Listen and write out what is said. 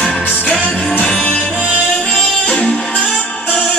'Cause girl, you